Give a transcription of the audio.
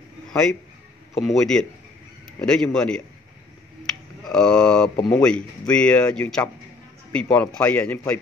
ហើយ6ទៀតឥឡូវយើងមើលនេះ6វាយើងចាប់2020ហើយនេះ។